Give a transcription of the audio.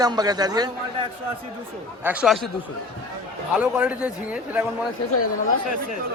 দাম গেছে আজকে? 180 200। 180 200। ভালো কোয়ালিটির যে ঝিঙে সেটা এখন মনে হয় শেষ হয়ে গেছে না?